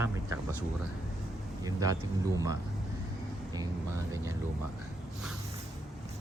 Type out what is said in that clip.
Gamit tsaka basura. Yung dating luma, yung mga ganyan luma.